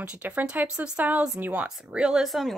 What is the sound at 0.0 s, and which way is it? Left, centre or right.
Speech, centre.